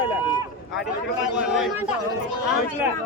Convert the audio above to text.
250 रुपये.